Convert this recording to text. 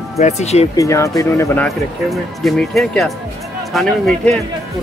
वैसी शेप के यहाँ पे इन्होंने बना के रखे हुए हैं। ये मीठे हैं क्या? खाने में मीठे हैं?